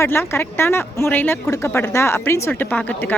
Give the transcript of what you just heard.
கரெக்டான முறையில் கொடுக்கப்படுறதா அப்படின்னு சொல்லிட்டு பார்க்கறதுக்காக.